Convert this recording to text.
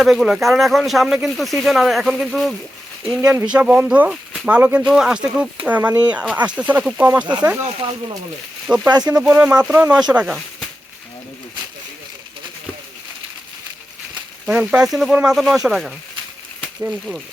এগুলো, কারণ এখন সামনে কিন্তু সিজন, আর এখন কিন্তু ইন্ডিয়ান ভিসা বন্ধ, মালও কিন্তু আসতে খুব মানে আসতেছে না, খুব কম আসতেছে। তো প্রাইস কিন্তু পড়বে মাত্র 900 টাকা। দেখেন প্রাইস কিন্তু পড়বে মাত্র 900 টাকা।